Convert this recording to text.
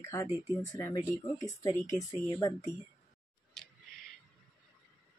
दिखा देती हूँ इस रेमेडी को किस तरीके से ये बनती है।